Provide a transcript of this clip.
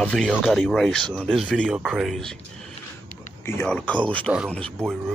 My video got erased. This video crazy. Give y'all a cold start on this boy real.